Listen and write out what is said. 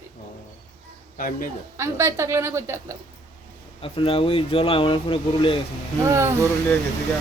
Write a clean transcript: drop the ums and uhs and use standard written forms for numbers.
Time নেই। আমি বাইরে থাকলে না করতে থাকতাম। আপনারা ওই জল আনার পরে গরু লিয়ে গেছেন? গরু লিয়ে গেছি।